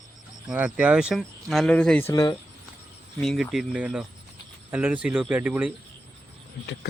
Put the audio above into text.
അത്യാവശ്യം നല്ലൊരു സൈസുള്ള മീൻ കിട്ടിയിട്ടുണ്ട് കണ്ടോ. നല്ലൊരു സിലോപ്പി, അടിപൊളി.